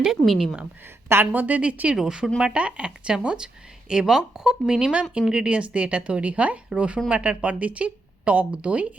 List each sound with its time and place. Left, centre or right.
0.0 s a woman's voice: centre
1.0 s a woman's voice: right
1.3 s a woman's voice: right
1.6 s speech: right
2.0 s a woman's voice: centre
2.4 s a woman's voice: right